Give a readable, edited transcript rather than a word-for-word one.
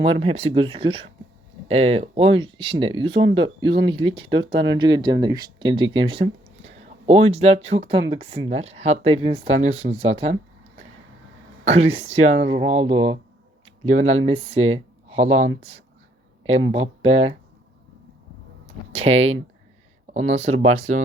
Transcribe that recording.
Umarım hepsi gözükür. Oyuncu şimdi 114 112'lik 4 tane önce gelecek demiştim. Oyuncular çok tanıdık isimler. Hatta hepiniz tanıyorsunuz zaten. Cristiano Ronaldo, Lionel Messi, Haaland, Mbappe, Kane, ondan sonra Barcelona.